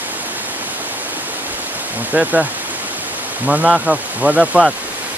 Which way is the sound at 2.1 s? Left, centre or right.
Right.